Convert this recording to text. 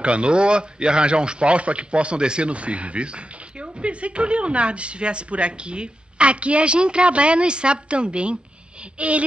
Canoa e arranjar uns paus para que possam descer no firme, viu? Eu pensei que o Leonardo estivesse por aqui. Aqui a gente trabalha no sábado também. Ele